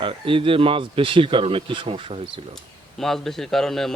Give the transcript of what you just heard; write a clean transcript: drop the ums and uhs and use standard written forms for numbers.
আর এই যে মাছ বেশির কারণে কি সমস্যা হয়েছিল? মাছ বেশির কারণে।